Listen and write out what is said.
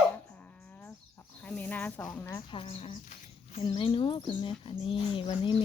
นะคะ ให้มีหน้าสองนะคะ เห็นไหมเนาะคุณแม่คะนี่วันนี้มี